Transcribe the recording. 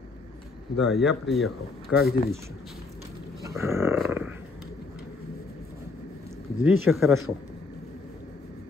Да, я приехал. Как делище? Делище хорошо.